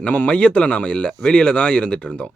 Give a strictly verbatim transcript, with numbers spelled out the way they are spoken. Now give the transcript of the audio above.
நம்ம மையத்தில் நாம இல்லை, வெளியில தான் இருந்துட்டு இருந்தோம்.